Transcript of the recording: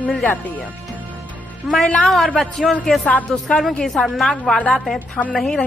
मिल जाती है। महिलाओं और बच्चियों के साथ दुष्कर्म की शर्मनाक वारदातें थम नहीं रही।